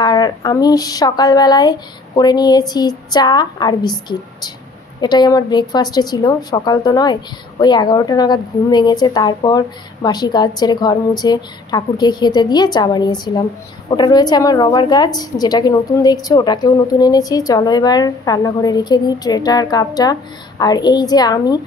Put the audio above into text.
আর আমি সকালবেলায় করে নিয়েছি চা আর বিস্কিট, এটাই আমার ব্রেকফাস্টে ছিল। সকাল তো নয়, ওই 11টা নাগাদ ঘুম ভেঙেছে, তারপর বাসি কাজ ছেড়ে ঘর মুছে ঠাকুরকে খেতে দিয়ে চা বানিয়েছিলাম। ওটা রয়েছে আমার রবার গাছ, যেটাকে নতুন দেখছো, ওটাকেও নতুন এনেছি। চলো এবার রান্নাঘরে রেখে দিই ট্রেটা আর কাপটা। আর এই যে আমি।